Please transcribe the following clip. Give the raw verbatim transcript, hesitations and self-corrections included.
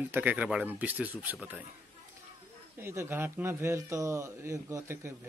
तक एकरा बारे में विस्तृत रूप से बताई। ई त घटना भेल तो एक गते के भेल।